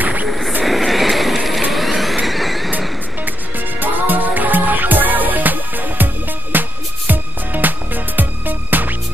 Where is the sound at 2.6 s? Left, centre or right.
Right.